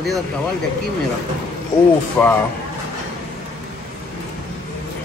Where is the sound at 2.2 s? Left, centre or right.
Centre.